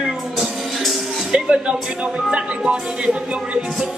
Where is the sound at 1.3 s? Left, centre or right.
Right.